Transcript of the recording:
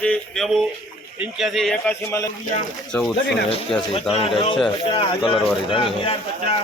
90, 85, 81માં લઈ ગયા. 1481 ધાણી ટાઈપ છે, કલરવાળી ધાણી છે. 50.